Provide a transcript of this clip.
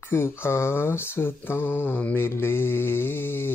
आस्तां मिले।